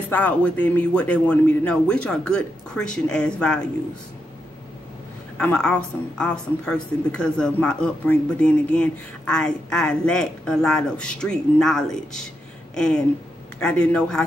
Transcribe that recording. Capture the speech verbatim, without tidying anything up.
Installed within me what they wanted me to know, which are good Christian ass values. I'm an awesome, awesome person because of my upbringing. But then again, I, I lacked a lot of street knowledge, and I didn't know how.